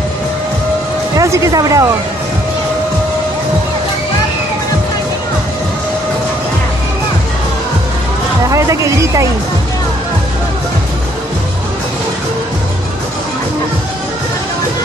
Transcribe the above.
Eso sí que está bravo. La gente que grita ahí.